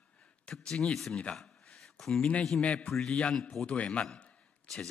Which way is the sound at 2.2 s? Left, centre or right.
Left.